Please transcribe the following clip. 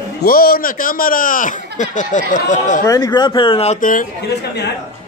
Whoa, una cámara! For any grandparent out there. ¿Quieres cambiar?